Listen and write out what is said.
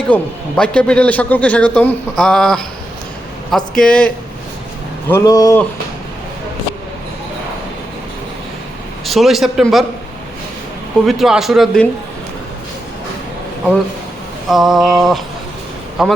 আলাইকুম, বাইক ক্যাপিটালে সকলকে স্বাগতম। আজকে হলো 16ই সেপ্টেম্বর, পবিত্র আশুরার দিন।